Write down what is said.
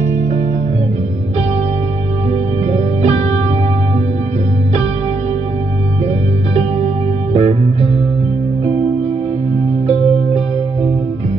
(no speech)